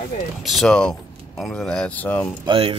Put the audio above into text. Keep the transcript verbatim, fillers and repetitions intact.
So I'm gonna add some. I